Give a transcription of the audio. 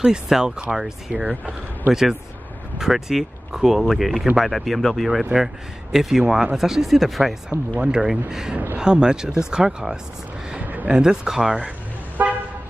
Sell cars here, which is pretty cool. Look at it, you can buy that BMW right there if you want. Let's actually see the price. I'm wondering how much this car costs. And this car